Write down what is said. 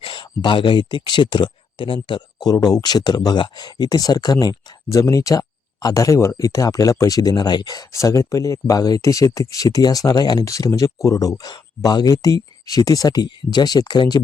बागायती क्षेत्र, त्यानंतर कोरडवाहू क्षेत्र. बघा, इथे सरकारने जमिनीच्या आधारावर इथे आपल्याला पैसे देणार आहे. सगळ्यात पहिले एक बागायती शेती असणार आहे आणि दुसरी म्हणजे कोरडवाहू. बागायती शेतीसाठी ज्या शेतकऱ्यांची